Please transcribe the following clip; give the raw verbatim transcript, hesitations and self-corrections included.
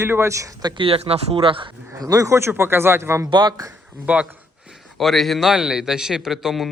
Підсилювач, такий як на фурах. Ну і хочу показати вам бак. Бак оригінальний, та ще й при тому.